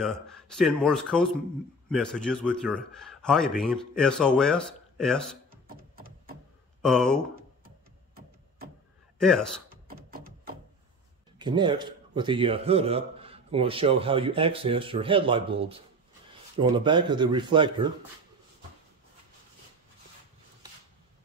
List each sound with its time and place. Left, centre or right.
0.0 s a man's voice: centre
9.2 s speech: centre
9.7 s a sound: right
11.3 s a man's voice: centre